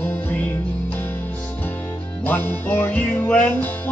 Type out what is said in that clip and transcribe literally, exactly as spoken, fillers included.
One for you and